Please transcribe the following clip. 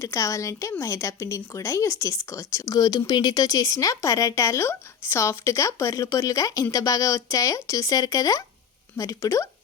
కావాలంటే మైదా పిండిని కూడా యూస్ చేసుకోవచ్చు. గోధుమ పిండితో చేసిన పరాటాలు సాఫ్ట్గా పొరలు పొరలుగా ఎంత బాగా వచ్చాయో చూసారు కదా. మరి ఇప్పుడు